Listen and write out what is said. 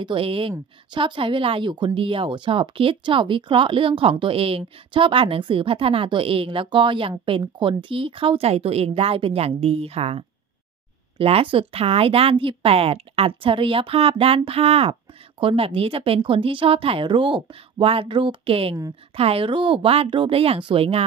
ตัวเอง ชอบใช้เวลาอยู่คนเดียว ชอบคิด ชอบวิเคราะห์เรื่องของตัวเอง ชอบอ่านหนังสือพัฒนาตัวเอง แล้วก็ยังเป็นคนที่เข้าใจตัวเองได้เป็นอย่างดีค่ะ และสุดท้ายด้านที่ 8 อัจฉริยภาพด้านภาพ คนแบบนี้จะเป็นคนที่ชอบถ่ายรูป วาดรูปเก่ง ถ่ายรูปวาดรูปได้อย่างสวยงาม